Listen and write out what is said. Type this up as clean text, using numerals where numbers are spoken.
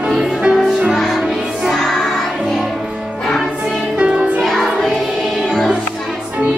Гілочками сяє, там цвітуть ялиночки.